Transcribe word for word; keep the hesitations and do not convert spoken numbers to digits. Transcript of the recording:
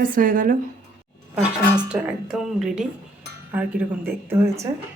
হয়ে গেল পার্শে মাছটা একদম রেডি। আর কীরকম দেখতে হয়েছে।